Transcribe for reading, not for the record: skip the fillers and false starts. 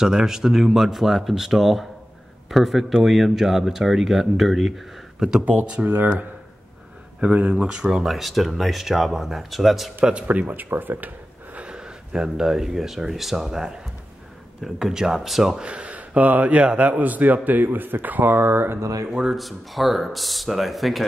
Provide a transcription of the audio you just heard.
So there's the new Mudflap install. Perfect OEM job. It's already gotten dirty, but the bolts are there. Everything looks real nice. Did a nice job on that. So that's pretty much perfect. And you guys already saw that. Did a good job. So yeah, that was the update with the car. And then I ordered some parts that I think